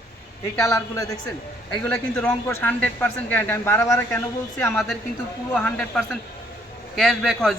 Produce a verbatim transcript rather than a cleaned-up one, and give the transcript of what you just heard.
এই কালারগুলো দেখছেন, এগুলো কিন্তু রং কোষ hundred percent guarantee. আমি বারবার কেন বলছি, আমাদের কিন্তু পুরো hundred percent cashback হয়।